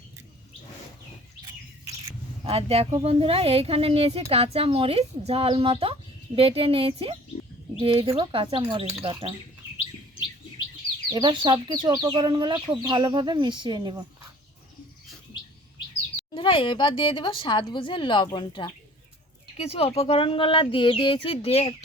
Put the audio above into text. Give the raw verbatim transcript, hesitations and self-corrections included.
আর দেখো বন্ধুরা, এইখানে নিয়েছি কাঁচা মরিচ, ঝাল মতো বেটে নিয়েছি, দিয়ে দেবো কাঁচা মরিচ বাটা। এবার সব কিছু উপকরণগুলো খুব ভালোভাবে মিশিয়ে নেব। বন্ধুরা, এবার দিয়ে দেবো স্বাদ বুঝে লবণটা। কিছু উপকরণগুলো দিয়ে দিয়েছি, দিয়ে।